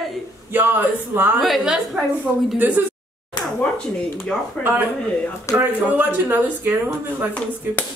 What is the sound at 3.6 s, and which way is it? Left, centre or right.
Speech, centre.